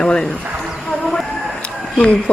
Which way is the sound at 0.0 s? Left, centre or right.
Centre.